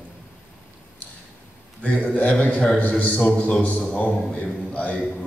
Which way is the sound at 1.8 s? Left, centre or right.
Left.